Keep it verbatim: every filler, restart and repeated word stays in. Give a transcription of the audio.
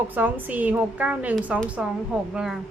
หกสองสี่หกเก้าหนึ่งสองสองหกนะคะ